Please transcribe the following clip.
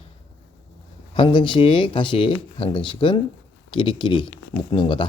항등식, 다시 항등식은 끼리끼리 묶는 거다.